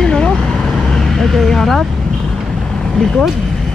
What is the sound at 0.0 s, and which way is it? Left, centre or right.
Vehicle, centre.